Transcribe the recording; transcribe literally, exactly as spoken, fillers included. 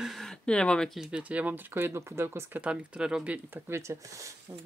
Nie mam jakiś, wiecie, ja mam tylko jedno pudełko z kwiatami, które robię i tak, wiecie,